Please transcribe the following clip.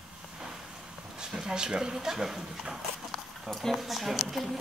Сверху, сверху даже. Сверху.